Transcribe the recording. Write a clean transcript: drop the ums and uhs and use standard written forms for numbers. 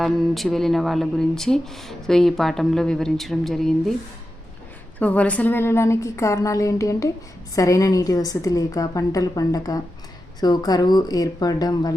నుంచి వెళ్ళిన వాళ్ళ గురించి సో ఈ పాఠంలో వివరించడం జరిగింది. సో వలసలు వెళ్ళడానికి కారణాలు ఏంటి అంటే సరైన నీటి వసతి లేక, పంటలు పండక, సో కరువు ఏర్పడడం వల్ల.